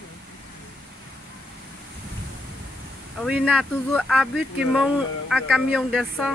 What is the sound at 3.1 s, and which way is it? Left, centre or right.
Speech, centre.